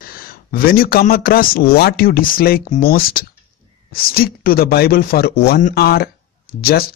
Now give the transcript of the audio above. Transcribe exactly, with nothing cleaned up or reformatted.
When you come across what you dislike most, stick to the Bible for one hour, just.